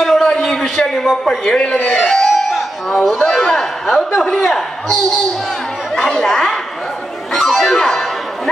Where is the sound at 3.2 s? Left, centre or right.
Centre.